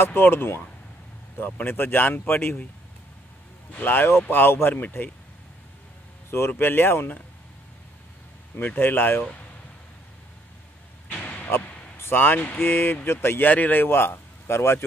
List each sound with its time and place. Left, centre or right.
0.0 s speech: left
3.7 s speech: left
6.5 s speech: left
8.5 s speech: left
11.1 s a sound: left
12.0 s speech: left
13.5 s a man's voice: left
13.8 s a man's voice: left